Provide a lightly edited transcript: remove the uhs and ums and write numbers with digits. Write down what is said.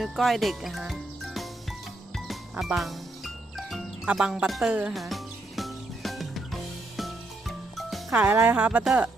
นิ้วก้อยเด็กนะคะ อาบัง อาบังบัตเตอร์นะคะ ขายอะไรคะบัตเตอร์?